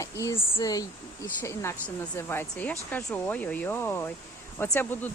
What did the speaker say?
І ще інакше називається. Я ж кажу, ой-ой-ой. Оце буду.